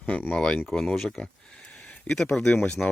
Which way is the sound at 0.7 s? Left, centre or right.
Centre.